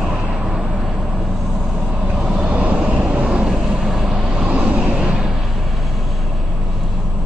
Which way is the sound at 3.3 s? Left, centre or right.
Centre.